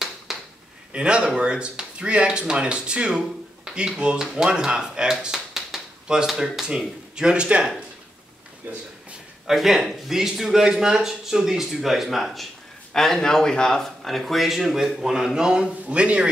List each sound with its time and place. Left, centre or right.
0.3 s a sound: centre
0.9 s a man's voice: centre
9.5 s a man's voice: centre
12.9 s speech: centre; by 16.3 s right